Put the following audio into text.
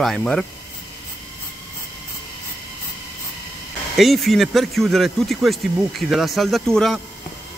Primer. E infine, per chiudere tutti questi buchi della saldatura,